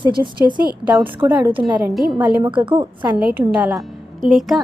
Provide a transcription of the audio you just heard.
Messages చేసి doubts కూడా అడుగుతున్నారండి. మల్లె మొక్కకు సన్లైట్ ఉండాలా లేక